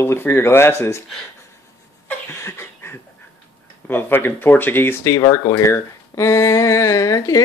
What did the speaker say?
Look for your glasses. Motherfucking Portuguese Steve Urkel here. I can't.